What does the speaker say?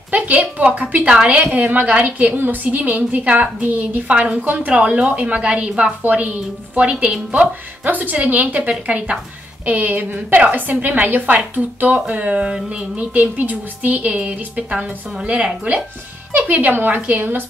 Perché può capitare magari che uno si dimentica di fare un controllo e magari va fuori tempo, non succede niente, per carità, però è sempre meglio fare tutto nei tempi giusti e rispettando insomma le regole. E qui abbiamo anche una